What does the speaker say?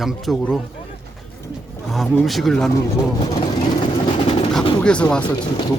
양쪽으로 음식을 나누고 각국에서 와서 지금.